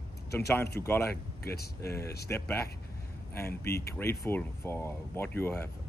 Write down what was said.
Sometimes you gotta get step back and be grateful for what you have.